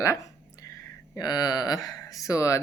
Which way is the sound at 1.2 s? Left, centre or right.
Left.